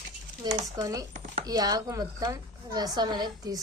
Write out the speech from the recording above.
వేసుకొని ఈ ఆకు మొత్తం రసం అనేది.